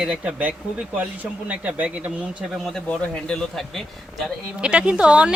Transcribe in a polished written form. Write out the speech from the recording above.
এর একটা ব্যাগ, খুবই কোয়ালিটি সম্পূর্ণ একটা ব্যাগ। এটা মুন শেপের মধ্যে বড় হ্যান্ডেলও থাকবে। যারা এইভাবে এটা কিন্তু।